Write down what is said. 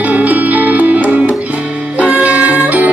(no speech)